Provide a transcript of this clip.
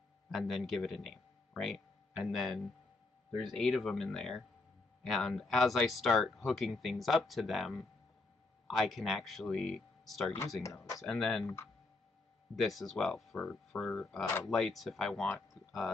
And then give it a name, right? And then there's 8 of them in there. And as I start hooking things up to them, I can actually start using those. And then this as well for lights, if I want.